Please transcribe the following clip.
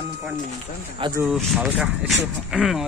आज हल्का यसो।